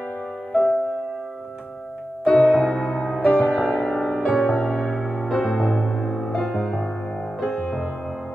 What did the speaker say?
(no speech)